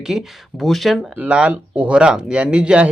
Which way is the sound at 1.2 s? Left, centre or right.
Right.